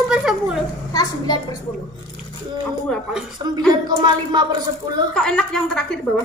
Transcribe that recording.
Per 10. Saya 9 per 10. Aku 8. 9,5 per 10. Kok enak yang terakhir bawah.